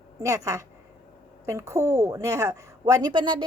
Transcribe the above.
เนี่ยค่ะ เป็นคู่เนี่ยค่ะ วันนี้ป้านัท